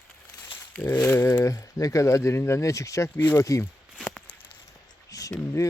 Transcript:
Ne kadar derinden ne çıkacak bir bakayım. Şimdi.